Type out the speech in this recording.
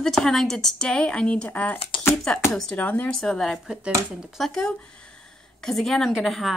The 10 I did today, I need to keep that posted on there so that I put those into Pleco. Because again, I'm going to